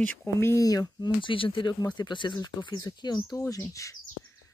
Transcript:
Gente, cominho, nos vídeos anteriores que eu mostrei pra vocês que eu fiz aqui, um tour, gente.